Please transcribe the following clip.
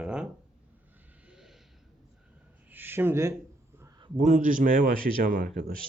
Şimdi bunu dizmeye başlayacağım arkadaşlar.